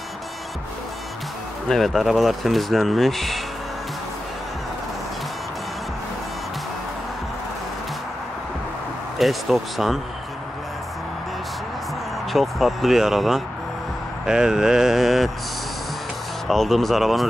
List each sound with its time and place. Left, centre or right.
1.7 s speech: centre
9.2 s speech: centre
12.3 s speech: centre
16.4 s speech: centre